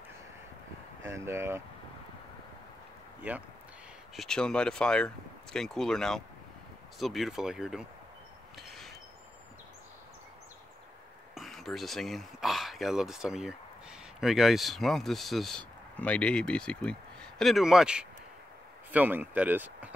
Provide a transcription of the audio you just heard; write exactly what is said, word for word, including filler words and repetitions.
And uh, yeah, just chilling by the fire. It's getting cooler now. Still beautiful out here though. Birds are singing. Ah, I gotta love this time of year. All right, guys. Well, this is my day basically. I didn't do much filming, that is.